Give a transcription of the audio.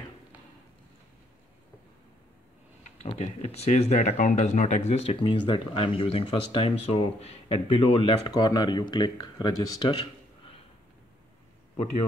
Okay, it says that account does not exist. It means that I am using first time. So at below left corner, you click register, put your